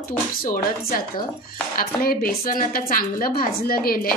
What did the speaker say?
तूप सोडत जातं. आपलं हे बेसन आता चांगलं भाजलं गेलंय.